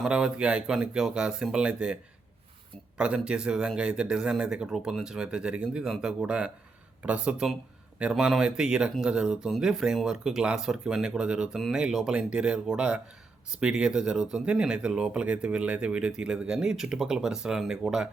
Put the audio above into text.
అమరావతికి ఐకానిక్గా ఒక సింబల్ అయితే ప్రజెంట్ చేసే విధంగా అయితే డిజైన్ అయితే ఇక్కడ రూపొందించడం అయితే జరిగింది. ఇదంతా కూడా ప్రస్తుతం నిర్మాణం అయితే ఈ రకంగా జరుగుతుంది. Frame work, glass work ఇవన్నీ కూడా జరుగుతున్నాయి. లోపల ఇంటీరియర్ కూడా స్పీడ్గా అయితే జరుగుతుంది. నేనైతే లోపలికైతే వెళ్ళైతే వీడియో తీయలేదు, కానీ చుట్టుపక్కల పరిసరాలన్నీ కూడా.